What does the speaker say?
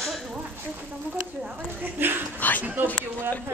I don't know actually, because I'm not going through that one again. No, but you were.